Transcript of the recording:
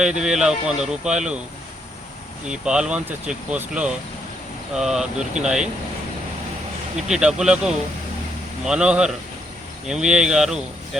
5,100 రూపాయలు ఈ పాల్వంచ చెక్ పోస్ట్లో దొరికినాయి. ఇట్టి డబ్బులకు మనోహర్ ఎంవీఐ గారు.